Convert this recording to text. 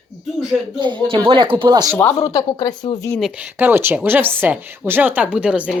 Дуже довго. Тим більше купила швабру таку красиву, віник. Коротше, вже все. Уже отак буде розрізати.